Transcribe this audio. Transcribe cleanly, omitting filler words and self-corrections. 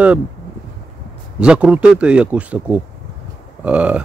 Закрутити якусь таку.